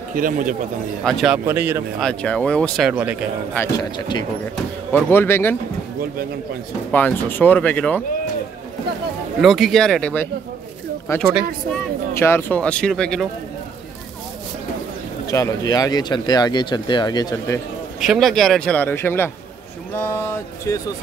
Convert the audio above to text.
खीरा मुझे पता नहीं है। अच्छा, आपको नहीं? अच्छा, वो उस साइड वाले का है। अच्छा, ठीक हो गया। और गोल बैंगन? गोल बैंगन 500। 500, 100 रुपये किलो। लौकी क्या रेट है भाई? हाँ छोटे 480 रुपये किलो। चलो जी, आगे चलते आगे चलते आगे चलते। शिमला क्या रेट चला रहे हो? शिमला? शिमला 600।